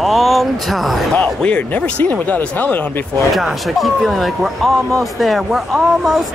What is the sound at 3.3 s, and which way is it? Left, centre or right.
Speech, centre.